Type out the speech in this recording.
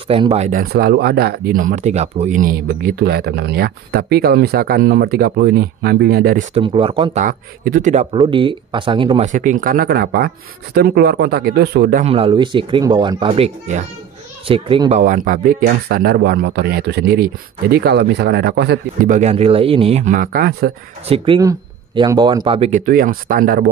Standby dan selalu ada di nomor 30 ini, begitulah ya teman-teman ya. Tapi kalau misalkan nomor 30 ini ngambilnya dari setrum keluar kontak, itu tidak perlu dipasangin rumah sikring. Karena kenapa? Setrum keluar kontak itu sudah melalui sikring bawaan pabrik ya, sikring bawaan pabrik yang standar bawaan motornya itu sendiri. Jadi kalau misalkan ada konslet di bagian relay ini, maka sikring yang bawaan pabrik itu yang standar.